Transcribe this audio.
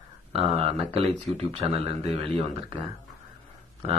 நான் நக்கலைட்ஸ் யூடியூப் சேனல்லேருந்து வெளியே வந்திருக்கேன்.